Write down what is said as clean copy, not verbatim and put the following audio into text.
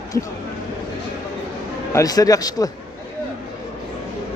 Hayırlı işler yakışıklı.